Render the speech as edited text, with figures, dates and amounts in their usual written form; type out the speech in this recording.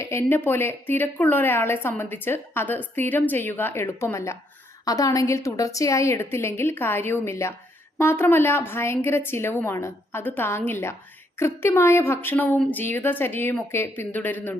എന്നെപ്പോലെ തിരക്കുള്ള ഒരാളെ സംബന്ധിച്ച് അത് സ്ഥിരം ചെയ്യുക എളുപ്പമല്ല. അതാണെങ്കിൽ തുടർച്ചയായി എടുത്തില്ലെങ്കിൽ കാര്യവുമില്ല. മാത്രമല്ല ഭയങ്കര ചിലവുമാണ്, അത് താങ്ങില്ല. കൃത്യമായ ഭക്ഷണവും ജീവിതചര്യയുമൊക്കെ പിന്തുടരുന്നുണ്ട്.